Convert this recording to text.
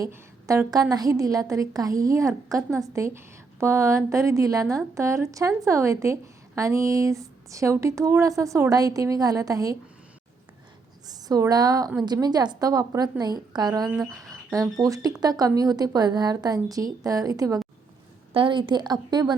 तडका नाही दिला तरी काहीही हरकत नसते, पण तरी दिला ना तर छान चव येते. आणि शेवटी थोडासा सोडा इथे मी घालत आहे. सोडा म्हणजे मी जास्त वापरत नाही, कारण पौष्टिकता कमी होते पदार्थांची. तर इथे बघ, तर इथे अप्पे.